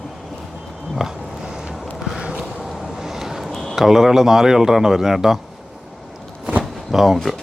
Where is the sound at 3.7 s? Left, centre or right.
Centre.